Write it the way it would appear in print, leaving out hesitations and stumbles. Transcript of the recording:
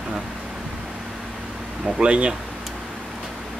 1 ly nha.